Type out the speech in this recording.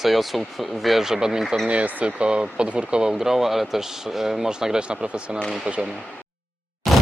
Więcej osób wie, że badminton nie jest tylko podwórkową grą, ale też można grać na profesjonalnym poziomie.